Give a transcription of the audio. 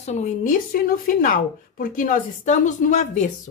No início e no final, porque nós estamos no avesso.